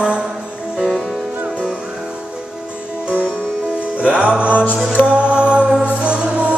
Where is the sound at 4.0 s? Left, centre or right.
Right.